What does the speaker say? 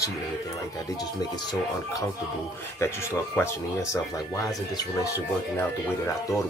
Cheating or anything like that. They just make it so uncomfortable that you start questioning yourself, like, why isn't this relationship working out the way that I thought it